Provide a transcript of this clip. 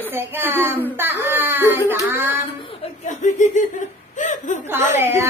食啊，唔得啊，咁。考嚟啊！